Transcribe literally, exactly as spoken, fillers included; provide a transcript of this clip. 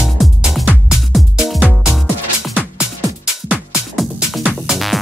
(no speech)